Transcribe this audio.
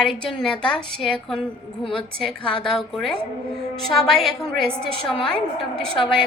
আরেকজন নেতা, সে এখন ঘুমোচ্ছে খাওয়া দাওয়া করে। সবাই এখন রেস্টের সময়, মোটামুটি সবাই।